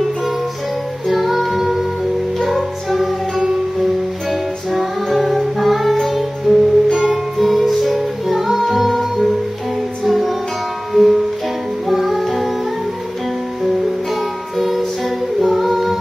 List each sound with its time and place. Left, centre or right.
1.0 s female singing: centre
2.3 s music: centre
10.0 s music: centre
14.6 s music: centre
15.4 s a capella: centre